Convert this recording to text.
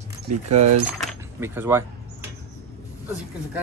Because why?